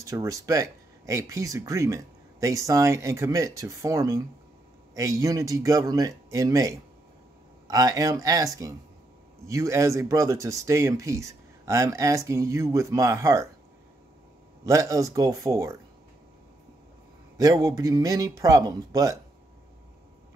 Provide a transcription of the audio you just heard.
To respect a peace agreement they signed and commit to forming a unity government in May. I am asking you as a brother to stay in peace. I am asking you with my heart. Let us go forward. There will be many problems, but